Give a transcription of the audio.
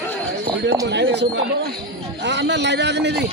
అన్న లైవ్ అది.